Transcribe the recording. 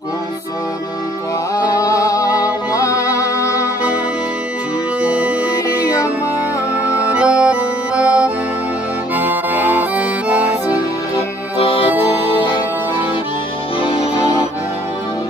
Consolo tua alma, te dou minha mão, faço mais.